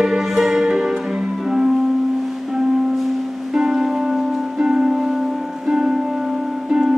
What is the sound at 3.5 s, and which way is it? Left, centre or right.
Music, centre.